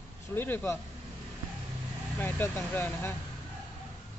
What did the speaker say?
Solid River này trên tầng R này ha.